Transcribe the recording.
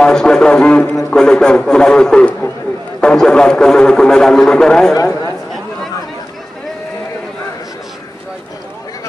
लकड़ा जी को लेकर खिलाड़ियों से परिचय प्राप्त करने हेतु मैदान में लेकर आए।